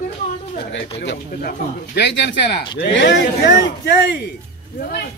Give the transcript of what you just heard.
జై జనసేన. జై జై జై.